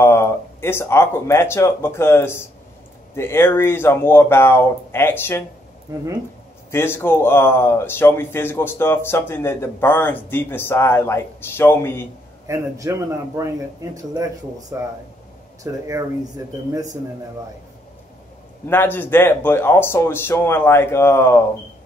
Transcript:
It's an awkward matchup because the Aries are more about action, physical, show me physical stuff, something that burns deep inside, like show me. And the Gemini bring an intellectual side to the Aries that they're missing in their life. Not just that, but also showing like